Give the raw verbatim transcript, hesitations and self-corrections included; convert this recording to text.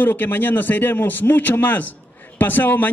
Que mañana seremos mucho más. Pasado mañana.